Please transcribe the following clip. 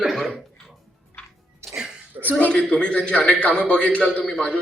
बरं. बाकी तुम्ही त्यांची अनेक कामं बघितलाल, तुम्ही माझ्या.